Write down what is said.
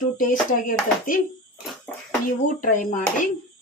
ಟೇಸ್ಟಾಗಿರ್ತೈತಿ. ನೀವು ಟ್ರೈ ಮಾಡಿ.